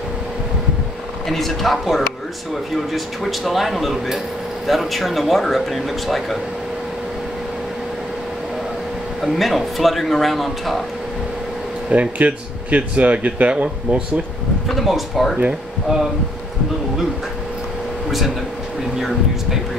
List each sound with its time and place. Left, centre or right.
1.3 s speech: centre
9.2 s speech: centre
11.9 s speech: right
14.8 s speech: centre
18.9 s speech: centre